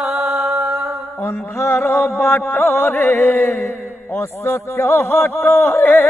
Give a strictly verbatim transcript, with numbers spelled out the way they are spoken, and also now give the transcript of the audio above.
ଅନ୍ଧାର ବାଟରେ ଅସତ୍ୟ ହଟରେ।